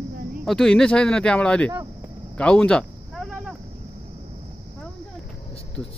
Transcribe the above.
अब त्यो हिँड्नै सकिँदैन त्यहाँबाट, अहिले घाउ हुन्छ। यस्तो।